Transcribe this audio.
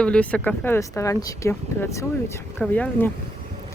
Дивлюся, кафе, ресторанчики працюють, кав'ярні.